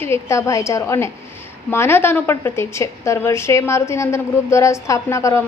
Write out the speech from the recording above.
એકતા, ભાઈચારો અને માનવતાનું પણ પ્રતીક છે. દર વર્ષે મારુતિનંદન ગ્રુપ દ્વારા સ્થાપના કરવામાં.